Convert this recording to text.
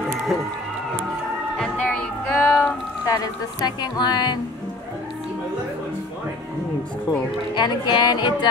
And there you go. That is the second one. It's cool. And again, it